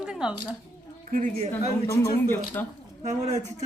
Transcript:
힘든가 보다. 그러게. 진짜 너무 너무 너무 귀엽다. 방울아 지쳐.